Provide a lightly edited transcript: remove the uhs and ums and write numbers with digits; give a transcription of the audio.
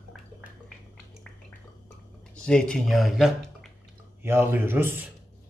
Zeytinyağıyla yağlıyoruz.